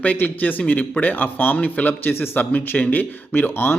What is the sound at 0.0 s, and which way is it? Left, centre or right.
A man's voice, left.